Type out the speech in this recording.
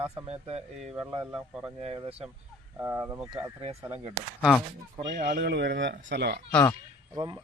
ആ സമയത്ത് ഈ വെള്ളമെല്ലാം കുറഞ്ഞ് ഏകദേശം നമുക്ക് അത്രയും സ്ഥലം കിട്ടും. കുറേ ആളുകൾ വരുന്ന സ്ഥലമാണ്. അപ്പം.